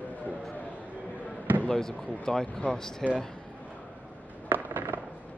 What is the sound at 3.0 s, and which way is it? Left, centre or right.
Speech, centre.